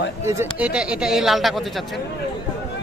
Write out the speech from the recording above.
এই যে এটা এই লালটা কত চাচ্ছেন?